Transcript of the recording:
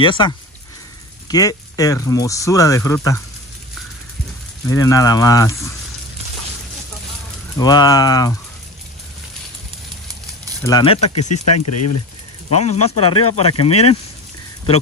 Belleza. Qué hermosura de fruta. Miren nada más. Wow. La neta que sí está increíble. Vamos más para arriba para que miren. Pero